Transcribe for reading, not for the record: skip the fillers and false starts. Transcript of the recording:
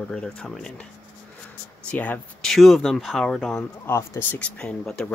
Order they're coming in. See, I have two of them powered on off the 6-pin, but the